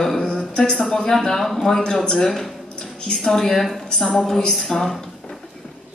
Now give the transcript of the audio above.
Tekst opowiada, moi drodzy, historię samobójstwa.